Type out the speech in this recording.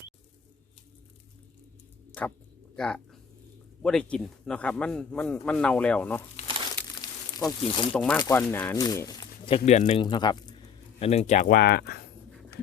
ครับก็ บ่ได้กินเนาะครับ มันเน่าแล้วเนาะ ความจริงผมต้องมาก่อนหนานี่จักเดือนหนึ่งนะครับ เนื่องจากว่า